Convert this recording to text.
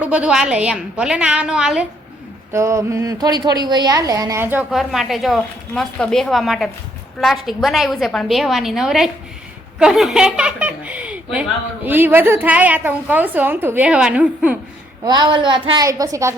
બધું હાલે એમ, ભલે ને આનો હાલે તો થોડી થોડી વય હાલે. અને આ જો ઘર માટે જો મસ્ત બેહવા માટે પ્લાસ્ટિક બનાવ્યું છે, પણ બેહવાની નવરાઈ ઈ બધું થાય. આ તો હું કહું છું, અમથું બેહવાનું વાવલવા થાય પછી કાંઈક.